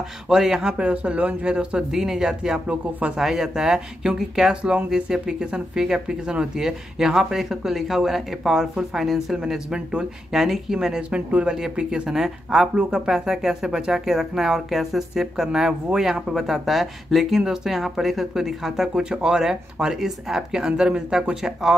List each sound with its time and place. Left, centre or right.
0.3 s speech: centre
0.7 s speech: right
1.9 s speech: centre
2.7 s speech: right
3.2 s speech: centre
11.0 s speech: right